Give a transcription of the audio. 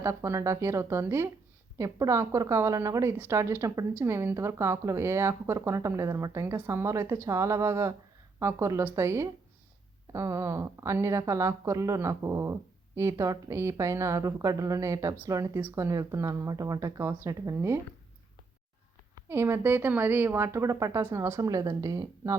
దాదాపు 1.5 ఇయర్ అవుతుంది. ఎప్పుడు ఆకుకూర కావాలన్నా కూడా ఇది స్టార్ట్ చేసినప్పటి నుంచి మేము ఇంతవరకు ఆకులు ఏ ఆకుకూర కొనటం లేదనమాట. ఇంకా సమ్మర్లో అయితే చాలా బాగా ఆకుకూరలు వస్తాయి. అన్ని రకాల ఆకుకూరలు నాకు ఈ తోట ఈ పైన రూఫ్ గార్డెన్లోనే టబ్స్లోనే తీసుకొని వెళ్తున్నాను అనమాట వంటకు కావాల్సినటువన్నీ. ఈ మధ్య అయితే మరీ వాటర్ కూడా పట్టాల్సిన అవసరం లేదండి.